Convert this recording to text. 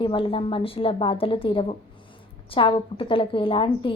వలన మనుషుల బాధలు తీరవు. చావు పుట్టుకలకు ఎలాంటి.